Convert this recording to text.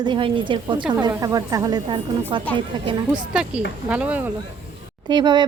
যদি হয় নিজের পছন্দের খাবার, তাহলে তার কোনো কথাই থাকে না। ফুস্তা কি ভালোভাবে বলো। তো এইভাবে।